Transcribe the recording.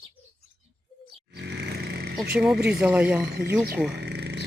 В общем, обрізала я юку.